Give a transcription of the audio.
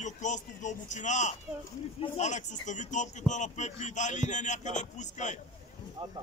Костов дълбочина. Алекс, остави топката на Пепи, дай линия някъде, пускай.